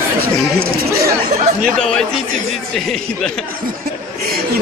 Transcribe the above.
Не доводите детей, да.